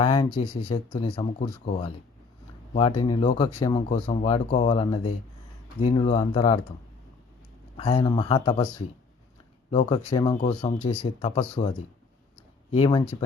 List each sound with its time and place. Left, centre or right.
0.0 s speech: centre
3.0 s speech: centre
7.8 s speech: centre
12.7 s speech: centre